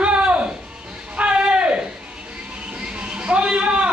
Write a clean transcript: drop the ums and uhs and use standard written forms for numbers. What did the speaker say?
Allez! On y va!